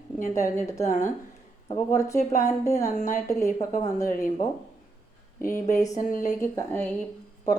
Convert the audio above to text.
ഞാൻ തിരഞ്ഞെടുത്തതാണ്. അപ്പോൾ കുറച്ച് പ്ലാന്റ് നന്നായിട്ട് ലീഫൊക്കെ വന്നു കഴിയുമ്പോൾ ഈ ബേസിനിലേക്ക് ഈ.